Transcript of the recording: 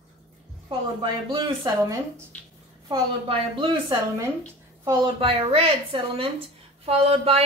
Followed by a blue settlement, followed by a blue settlement, followed by a red settlement, followed by